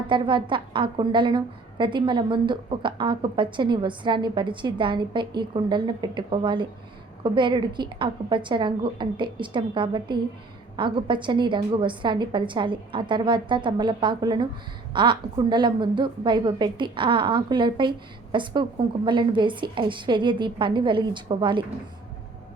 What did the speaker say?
తర్వాత ఆ కుండలను ప్రతిమల ముందు ఒక ఆకుపచ్చని వస్త్రాన్ని పరిచి దానిపై ఈ కుండలను పెట్టుకోవాలి. కుబేరుడికి ఆకుపచ్చ రంగు అంటే ఇష్టం కాబట్టి ఆకుపచ్చని రంగు వస్త్రాన్ని పరచాలి. ఆ తర్వాత తమలపాకులను ఆ కుండల ముందు వైపు పెట్టి ఆ ఆకులపై పసుపు కుంకుమలను వేసి ఐశ్వర్య దీపాన్ని వెలిగించుకోవాలి.